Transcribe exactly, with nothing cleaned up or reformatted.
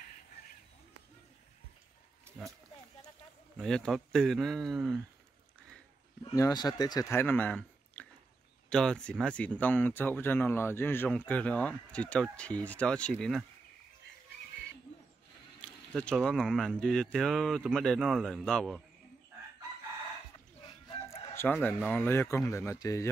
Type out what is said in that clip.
Nó như tao từ nó nhớ sao tết sẽ thấy là mà cho chỉ mà xin tông cho cho nó là những rong cơ đó chỉ cho chỉ chỉ cho chỉ đi nè cho cho nó nó mà như thế tôi mới đến nó lần đầu sáng để nó lấy con để nó chơi.